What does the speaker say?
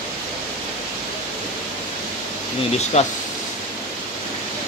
Ini diskus.